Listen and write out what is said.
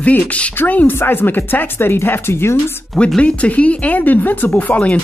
The extreme seismic attacks that he'd have to use would lead to he and Invincible falling in